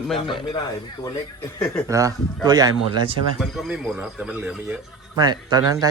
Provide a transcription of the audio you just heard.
ไม่ จับมันไม่ได้มันตัวเล็ก เหรอตัวใหญ่หมดแล้วใช่ไหม มันก็ไม่หมดหรอกครับแต่มันเหลือไม่เยอะ ไม่ตอนนั้นได้